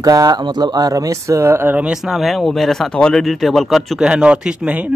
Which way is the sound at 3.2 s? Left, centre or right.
Centre.